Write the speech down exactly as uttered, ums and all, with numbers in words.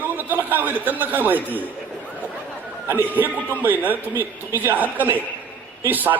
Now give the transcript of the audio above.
त्याला काय माहिती, त्यांना काय माहिती? आणि हे कुटुंब आहे ना, तुम्ही तुम्ही जे आहात का नाही, तुम्ही.